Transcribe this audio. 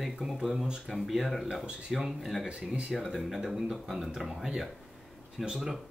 Cómo podemos cambiar la posición en la que se inicia la terminal de Windows cuando entramos a ella. Si nosotros